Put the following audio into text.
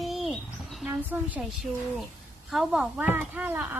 นี่น้ำส้มสายชู เขาบอกว่าถ้าเราเอา